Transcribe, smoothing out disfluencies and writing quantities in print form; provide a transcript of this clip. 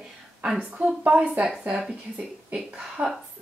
And it's called Bisector because it cuts